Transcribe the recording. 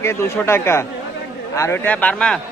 200 টাকা। আর ওইটা বার্মা?